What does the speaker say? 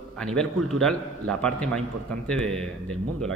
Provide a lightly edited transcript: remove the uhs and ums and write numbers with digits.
A nivel cultural, la parte más importante del mundo.